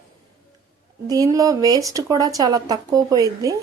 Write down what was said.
దీనిలో వేస్ట్ కూడా చాలా తక్కువ పోయిద్ది.